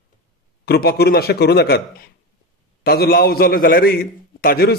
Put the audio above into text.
कृपा करून अशें करूं नाकात. ताजो लाव जालो जाल्यारय ताजेरूच.